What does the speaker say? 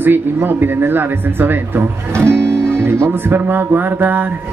Così immobile nell'aria senza vento. Ed il mondo si fermò a guardare.